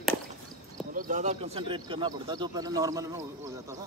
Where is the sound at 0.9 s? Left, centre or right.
Right; by 3.8 s centre.